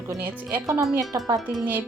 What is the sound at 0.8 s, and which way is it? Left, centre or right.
Speech, right.